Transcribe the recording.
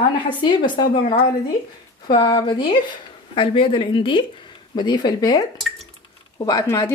أنا حسي بستخدم العائلة دي، فبضيف البيض اللي عندي، بضيف البيض، وبعد ما.